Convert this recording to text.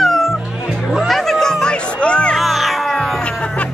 I haven't got my shirt.